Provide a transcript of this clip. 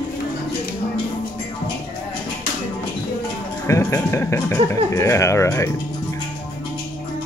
Yeah, all right.